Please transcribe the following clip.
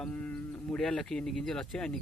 3 ఏళ్ళకి ఎన్ని గింజలు వచ్చాయి అన్ని.